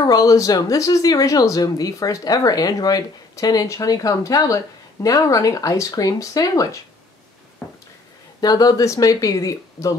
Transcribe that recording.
Motorola Xoom. This is the original Xoom, the first ever Android 10-inch honeycomb tablet, now running Ice Cream Sandwich. Now, though this may be the